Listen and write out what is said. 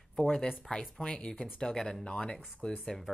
For this price point, you can still get a non-exclusive